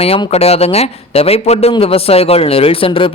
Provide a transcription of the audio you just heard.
கிடையாதுங்க. தேவைப்படும் விவசாயிகள் நேரில் சென்று.